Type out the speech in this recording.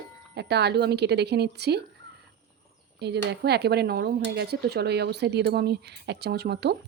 একটা আলু আমি কেটে দেখে নিচ্ছি। এই যে দেখো একেবারে নরম হয়ে গেছে। তো চলো এই অবস্থায় দিয়ে দেবো আমি 1 চামচ মতো।